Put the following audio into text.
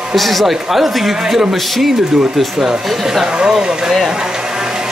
This is like, I don't think you could get a machine to do it this fast. This is on a roll over there.